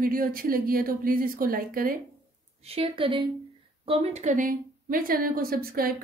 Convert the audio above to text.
Video अच्छी लगी है तो प्लीज़ इसको लाइक करें, शेयर करें, कमेंट करें, मेरे चैनल को सब्सक्राइब।